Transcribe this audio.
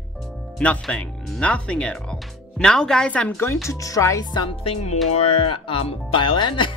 Nothing, nothing at all. Now guys, I'm going to try something more violent.